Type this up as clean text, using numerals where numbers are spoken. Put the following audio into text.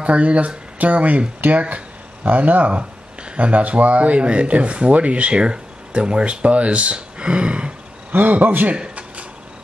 You just threw me, you dick. I know. And that's why. Wait a minute, if Woody's here, then where's Buzz? Oh shit!